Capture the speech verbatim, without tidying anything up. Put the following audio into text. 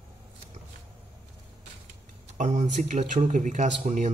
आनुवंशिक लक्षणों के विकास को नियंत्रित।